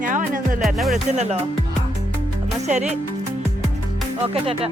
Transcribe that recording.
ഞാൻ വന്നൊന്നുമില്ല, എന്നെ വിളിച്ചില്ലല്ലോ. എന്നാ ശരി, ഓക്കെ ടാറ്റ.